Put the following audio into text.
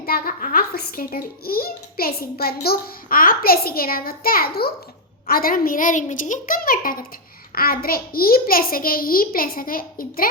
ಇದ್ದಾಗ ಆ first letter ಈ ಪ್ಲೇಸಿಗೆ ಬಂದು ಆ ಪ್ಲೇಸಿಗೆ ಏನಾಗುತ್ತೆ, ಅದು ಅದರ ಮಿರರ್ ಇಮೇಜಿಗೆ ಕನ್ವರ್ಟ್ ಆಗುತ್ತೆ. ಆದರೆ ಈ ಪ್ಲೇಸಿಗೆ ಇದ್ದರೆ.